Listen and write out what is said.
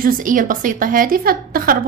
الجزئية البسيطة هذه فتخربوا.